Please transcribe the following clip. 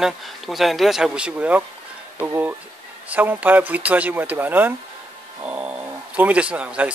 동영상인데요. 잘 보시고요. 그리고 408 V2 하시는 분한테 많은 도움이 됐으면 감사하겠습니다.